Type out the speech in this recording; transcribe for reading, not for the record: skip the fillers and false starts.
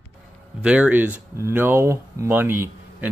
There is no money in